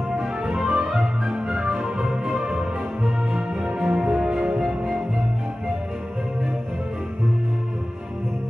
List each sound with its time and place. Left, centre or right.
0.1 s music: right